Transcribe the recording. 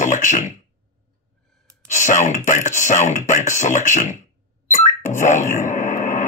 Selection. Sound bank selection. Volume.